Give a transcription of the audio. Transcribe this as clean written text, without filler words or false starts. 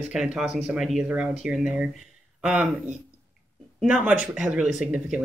Just kind of tossing some ideas around here and there. Not much has really significantly